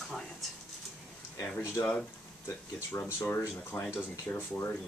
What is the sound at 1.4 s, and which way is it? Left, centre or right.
Speech, left.